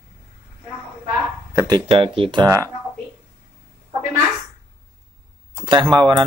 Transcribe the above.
Ketika kita Kopi, Mas? Teh mawanan.